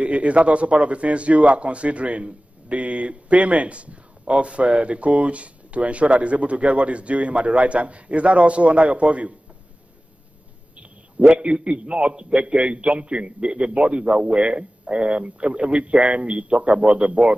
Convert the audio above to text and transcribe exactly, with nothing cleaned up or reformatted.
Is that also part of the things you are considering, the payment of uh, the coach to ensure that he's able to get what is due him at the right time? Is that also under your purview? Well, it, it's not, but uh, it's something. The, the board is aware. Um, every time you talk about the board,